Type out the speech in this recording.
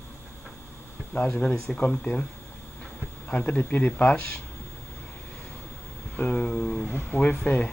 Là, je vais laisser comme tel. En tête de pied de page, vous pouvez faire.